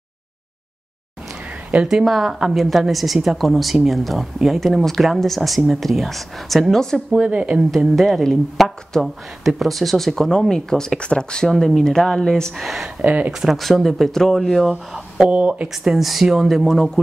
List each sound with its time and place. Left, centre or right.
1.8 s speech: centre
7.2 s speech: right
7.7 s speech: centre
11.4 s speech: centre
12.5 s speech: centre
13.0 s speech: right
13.3 s speech: centre
15.2 s speech: right
15.8 s speech: centre